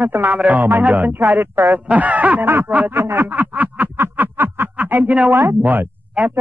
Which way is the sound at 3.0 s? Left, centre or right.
Right.